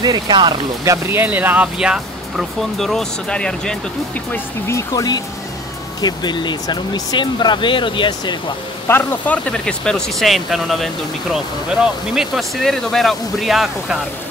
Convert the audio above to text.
Vedere Carlo, Gabriele Lavia, Profondo Rosso, Dario Argento, tutti questi vicoli, che bellezza, non mi sembra vero di essere qua. Parlo forte perché spero si senta non avendo il microfono, però mi metto a sedere dove era ubriaco Carlo.